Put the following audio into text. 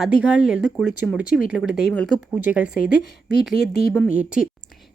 அதிகாலையிலேருந்து குளித்து முடித்து வீட்டில் கூடிய தெய்வங்களுக்கு பூஜைகள் செய்து வீட்டிலேயே தீபம் ஏற்றி.